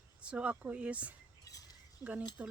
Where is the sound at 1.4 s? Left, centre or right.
Left.